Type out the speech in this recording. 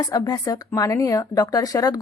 अभ्यासक माननीय डॉक्टर शरद.